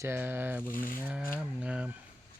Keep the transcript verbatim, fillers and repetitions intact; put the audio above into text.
จ้าเบิ่งงามงาม.